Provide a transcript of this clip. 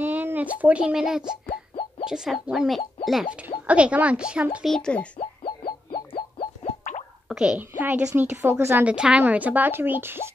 And it's 14 minutes. Just have 1 minute left. Okay, come on, complete this. Okay, now I just need to focus on the timer. It's about to reach.